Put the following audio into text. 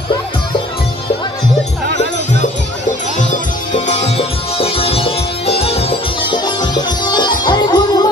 (no speech)